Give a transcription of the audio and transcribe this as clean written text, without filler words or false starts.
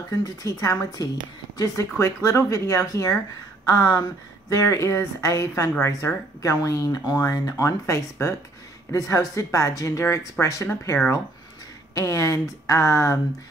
Welcome to Tea Time with T. Just a quick little video here. There is a fundraiser going on on Facebook. It is hosted by Gender Expression Apparel, and